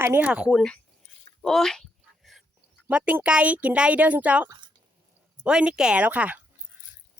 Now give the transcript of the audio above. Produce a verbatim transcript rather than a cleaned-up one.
อันนี้ค่ะคุณ โอ้ย มาติงไก่กินได้เด้อสุเจ้า โอ้ยนี่แก่แล้วค่ะ